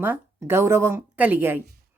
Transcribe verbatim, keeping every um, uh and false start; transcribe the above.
గౌరవం కలిగాయి.